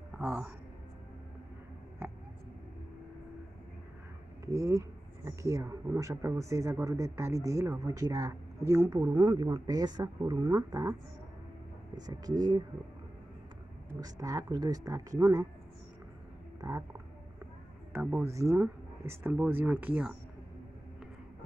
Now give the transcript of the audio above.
Ó. Aqui, ó. Vou mostrar pra vocês agora o detalhe dele, ó. Vou tirar de um por um, de uma peça por uma, tá? Esse aqui, os tacos, dois taquinhos, né? Taco, tamborzinho, esse tamborzinho aqui, ó.